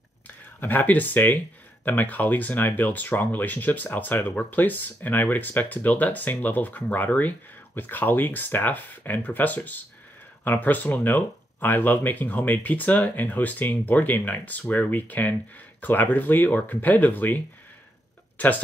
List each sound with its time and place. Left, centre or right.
0.6 s speech: left